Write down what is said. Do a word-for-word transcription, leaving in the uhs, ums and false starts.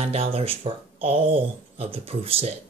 dollars for all of the proof set.